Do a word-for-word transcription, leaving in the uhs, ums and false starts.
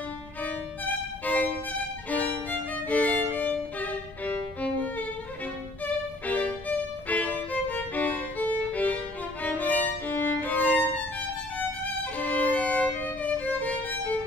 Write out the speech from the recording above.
(no speech)